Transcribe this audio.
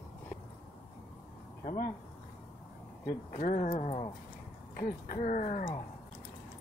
Come on. Good girl. Good girl.